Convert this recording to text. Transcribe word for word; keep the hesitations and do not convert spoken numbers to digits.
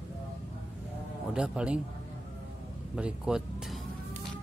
Udah paling berikut.